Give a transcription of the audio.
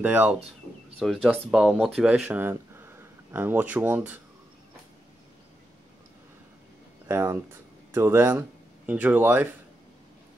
Day out. So it's just about motivation and what you want. And till then, enjoy life.